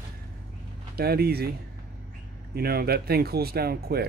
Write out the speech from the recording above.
That easy. You know, that thing cools down quick.